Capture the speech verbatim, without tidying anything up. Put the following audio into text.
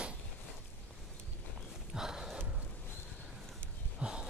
啊。